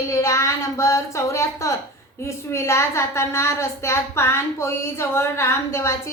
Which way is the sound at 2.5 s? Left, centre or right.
Left.